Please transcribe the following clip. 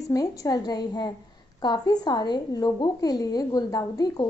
में चल रही है। काफ़ी सारे लोगों के लिए गुलदाउदी को।